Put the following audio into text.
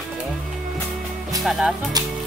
El calazo.